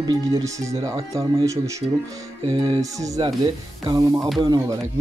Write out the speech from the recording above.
Bilgileri sizlere aktarmaya çalışıyorum. Sizler de kanalıma abone olarak